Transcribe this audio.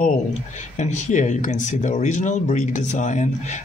Hall. And here you can see the original brick design.